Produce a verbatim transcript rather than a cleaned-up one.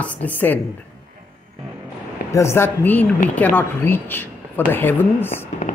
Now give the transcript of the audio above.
Descend. Does that mean we cannot reach for the heavens?